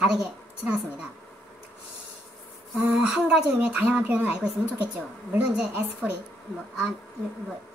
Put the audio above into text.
다르게 칠해놨습니다. 한 가지 의미의 다양한 표현을 알고 있으면 좋겠죠. 물론 이제 as for it, 뭐, 아, 뭐.